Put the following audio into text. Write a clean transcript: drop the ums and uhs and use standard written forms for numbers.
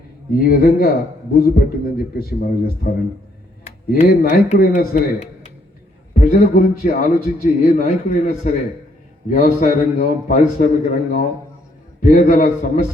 ఈ విధంగా బూజు పట్టిందని చెప్పేసి మనం చేస్తానండి. ఏ నాయకుడైనా సరే, ప్రజల గురించి ఆలోచించే ఏ నాయకుడైనా సరే, వ్యవసాయ రంగం, పారిశ్రామిక రంగం, పేదల సమస్య.